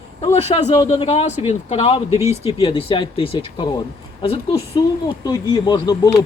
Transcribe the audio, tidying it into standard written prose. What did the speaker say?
Лише за один раз він вкрав 250 тисяч крон. А за таку суму тоді можна було